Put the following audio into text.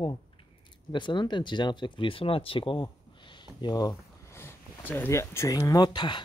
근데 쓰는 데는 지장 없어요. 구리 수나치고 요 주행 모타.